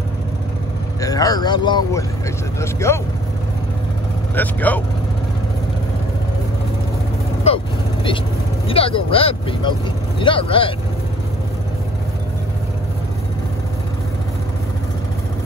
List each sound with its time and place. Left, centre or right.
1.0 s speech: centre
4.4 s speech: centre
7.4 s speech: centre